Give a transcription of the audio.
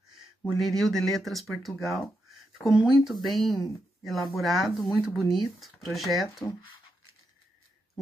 Mulherio de Letras Portugal. Ficou muito bem elaborado, muito bonito o projeto.